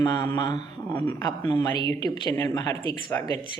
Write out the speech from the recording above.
માં આપનું મારી યુટ્યુબ ચેનલમાં હાર્દિક સ્વાગત છે.